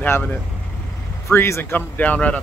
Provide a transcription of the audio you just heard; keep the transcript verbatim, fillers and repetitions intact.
Having it freeze and come down right on.